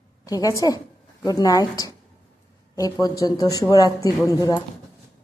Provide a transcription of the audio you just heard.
ঠিক আছে, good night, এই পর্যন্ত। শুভরাত্রি বন্ধুরা।